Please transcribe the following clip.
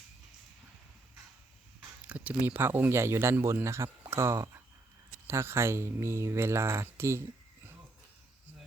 ก็จะมีพระองค์ใหญ่อยู่ด้านบนนะครับ ก็ ถ้าใครมีเวลาที่